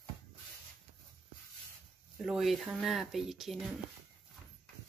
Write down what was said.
โรยข้างหน้าไปอีกทีนึง